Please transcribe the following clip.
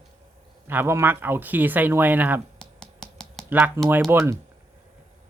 ถามว่ามักเอาคีย์ใส่หน่วยนะครับ หลักหน่วยบน